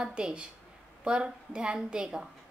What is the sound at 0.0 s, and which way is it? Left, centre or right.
A woman's voice, centre.